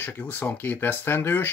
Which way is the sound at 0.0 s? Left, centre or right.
Left.